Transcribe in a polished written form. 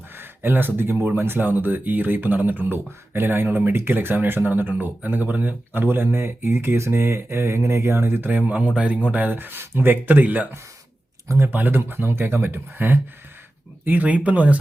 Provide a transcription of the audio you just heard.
എല്ലാം ശ്രദ്ധിക്കുമ്പോൾ മനസ്സിലാവുന്നത് ഈ റേപ്പ് നടന്നിട്ടുണ്ടോ, അല്ലെങ്കിൽ അതിനുള്ള മെഡിക്കൽ എക്സാമിനേഷൻ നടന്നിട്ടുണ്ടോ എന്നൊക്കെ പറഞ്ഞ്, അതുപോലെ തന്നെ ഈ കേസിനെ എങ്ങനെയൊക്കെയാണ് ഇത് ഇത്രയും അങ്ങോട്ടായത് ഇങ്ങോട്ടായത് വ്യക്തതയില്ല, അങ്ങനെ പലതും നമുക്ക് കേൾക്കാൻ പറ്റും. ഈ റേപ്പ് എന്ന് പറഞ്ഞ